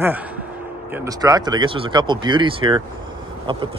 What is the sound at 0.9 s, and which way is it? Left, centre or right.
Speech, centre.